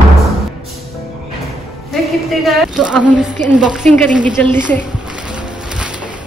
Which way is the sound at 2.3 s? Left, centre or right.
Centre.